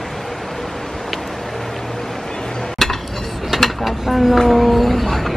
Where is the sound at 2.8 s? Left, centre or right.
Centre.